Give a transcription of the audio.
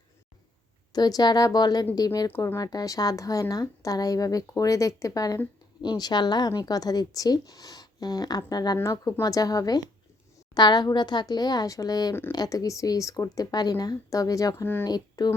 তো যারা বলেন ডিমের কোরমাটা স্বাদ হয় না, তারা এইভাবে করে দেখতে পারেন। ইনশাল্লাহ আমি কথা দিচ্ছি, আপনার রান্নাও খুব মজা হবে। তাড়াহুড়া থাকলে আসলে এত কিছু ইউজ করতে পারি না, তবে যখন একটু